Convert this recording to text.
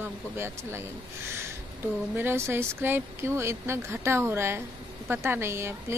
हमको भी अच्छा लगेगा। तो मेरा सब्सक्राइब क्यों इतना घटा हो रहा है पता नहीं है। प्लीज़।